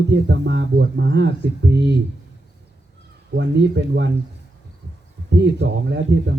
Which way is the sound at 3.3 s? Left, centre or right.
Right.